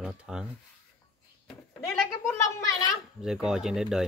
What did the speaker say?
Nó thoáng. Đi lấy cái bút lông mẹ nào. Dây co trên đấy đầy.